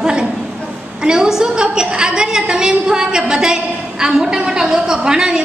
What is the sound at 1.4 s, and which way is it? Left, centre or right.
A woman's voice, centre.